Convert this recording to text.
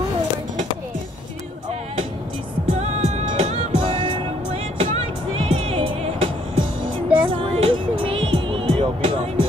That's what he said. Well, B.O.B. don't.